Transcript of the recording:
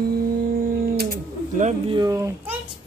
Love you.